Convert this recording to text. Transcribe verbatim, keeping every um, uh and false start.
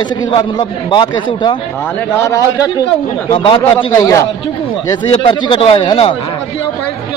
ऐसे किस बात, मतलब बात कैसे उठा? हाँ, बात पर्ची का हुआ, जैसे ये पर्ची कटवाए है ना।